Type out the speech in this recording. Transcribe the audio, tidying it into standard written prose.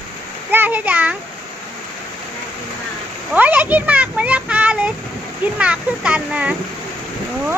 ย่าเฮ็ดหยัง โอ้ยยายกินหมากเหมือนย่าพาเลย กินหมากคือกันนะ โอ้